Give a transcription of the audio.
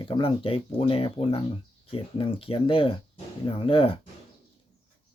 กำลังใจปู่แน่ผู้นั่งเขียนนั่งเขียนเด้อพี่น้องเด้อ